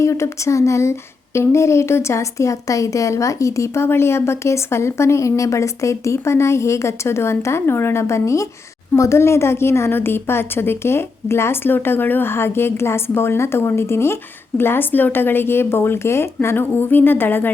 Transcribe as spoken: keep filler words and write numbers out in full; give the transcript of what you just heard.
YouTube channel. ಎಣ್ಣೆ rate ಜಾಸ್ತಿ ಆಗ್ತಾ ಇದೆ ಅಲ್ವಾ? ಈ ದೀಪಾವಳಿ ಹಬ್ಬಕ್ಕೆ ಸ್ವಲ್ಪನೂ ಎಣ್ಣೆ ಬಳಸದೆ ದೀಪನ ಹೇಗೆ ಹಚ್ಚೋದು ಅಂತ ನೋಡೋಣ ಬನ್ನಿ. ಮೊದಲನೇದಾಗಿ ನಾನು ದೀಪ ಹಚ್ಚೋದಕ್ಕೆ ಗ್ಲಾಸ್ ಲೋಟಗಳು ಹಾಗೆ ಗ್ಲಾಸ್ ಬೌಲ್ನ ತೊಗೊಂಡಿದ್ದೀನಿ. ಗ್ಲಾಸ್ ಲೋಟಗಳಿಗೆ, ಬೌಲ್ಗೆ ನಾನು ಹೂವಿನ ದಳಗಳ.